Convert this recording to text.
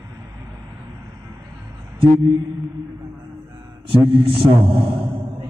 Cik, cik, so.